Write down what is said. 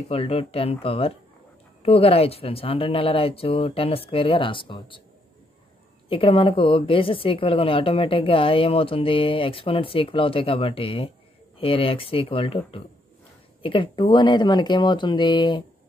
Equal to 10 power 2గా రాయొచ్చు friends. 100 ఎలా రాయొచ్చు? 10 స్క్వేర్గా రాసుకోవచ్చు. ఇక్కడ మనకు బేసెస్ ఈక్వల్గా ఉన్నాయి, ఆటోమేటిక్గా ఏమవుతుంది? ఎక్స్పోనెంట్స్ ఈక్వల్ అవుతాయి కాబట్టి here x equal to 2. ఇక్కడ 2 అనేది మనకేమవుతుంది?